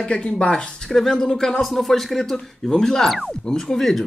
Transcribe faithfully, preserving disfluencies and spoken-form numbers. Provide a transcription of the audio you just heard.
Aqui embaixo, se inscrevendo no canal se não for inscrito e vamos lá, vamos com o vídeo.